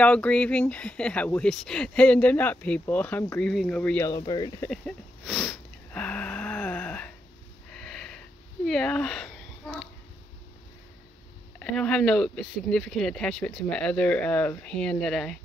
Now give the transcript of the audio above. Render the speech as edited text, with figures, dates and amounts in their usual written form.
All grieving? I wish. And they're not people. I'm grieving over Yellowbird. Yeah. I don't have no significant attachment to my other hen that I